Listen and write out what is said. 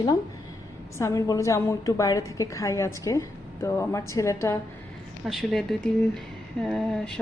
সামির বললো যে আম্মু একটু বাইরে থেকে খাই আজকে। তো আমার ছেলেটা আসলে 2-3।